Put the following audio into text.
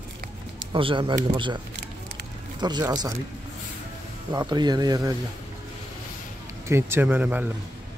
رجع معلم، رجع ترجع اصاحبي. العطريه هنايا غالية، كاين الثمن معلم.